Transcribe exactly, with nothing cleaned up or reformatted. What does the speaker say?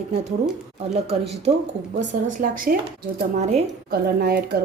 રીતના થોડું અલગ કરીશું તો ખૂબ જ સરસ લાગશે. જો તમારે કલર ના એડ કરવો.